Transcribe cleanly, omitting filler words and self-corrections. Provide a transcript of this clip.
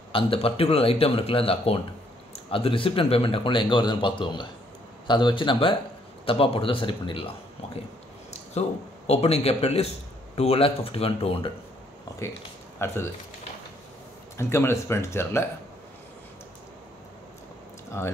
அந்த particular item இருக்குல்ல, அந்த அக்கௌண்ட், அது receipt and payment அக்கௌண்ட்டில் எங்கே வருதுன்னு பார்த்துக்கோங்க. ஸோ அதை வச்சு நம்ம தப்பாக போட்டதை சரி பண்ணிடலாம். Okay, so opening capital is 2,51,200. Okay, அடுத்தது இன்கம் அண்ட் எக்ஸ்பெண்டிச்சரில்.